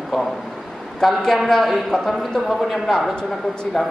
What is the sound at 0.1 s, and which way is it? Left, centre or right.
A man's voice, centre.